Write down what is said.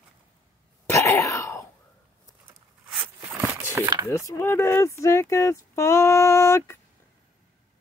Pow! Dude, this one is sick as fuck.